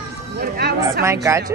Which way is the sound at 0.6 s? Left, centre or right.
Right.